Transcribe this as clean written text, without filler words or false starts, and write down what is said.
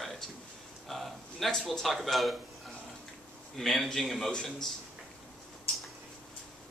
Right. Next, we'll talk about managing emotions.